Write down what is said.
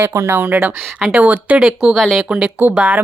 లేకుండా ఉండడం, అంటే ఒత్తిడి ఎక్కువగా లేకుండా ఎక్కువ భారం.